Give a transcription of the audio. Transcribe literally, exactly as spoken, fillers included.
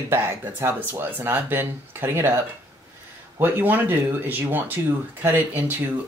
Bag. That's how this was. And I've been cutting it up. What you want to do is you want to cut it into